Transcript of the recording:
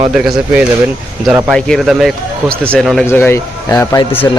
আমাদের কাছে পেয়ে যাবেন। যারা পাইকারি দামে খুঁজতেছেন, অনেক জায়গায় পাইতেছেন।